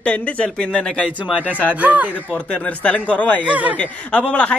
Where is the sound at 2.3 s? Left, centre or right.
Left.